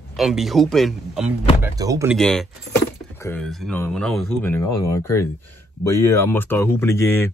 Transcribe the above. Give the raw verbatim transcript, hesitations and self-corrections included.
I'm gonna be hooping. I'm gonna get back to hooping again. Cause, you know, when I was hooping, I was going crazy. But yeah, I'm gonna start hooping again.